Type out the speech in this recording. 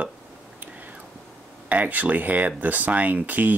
Actually had the same key.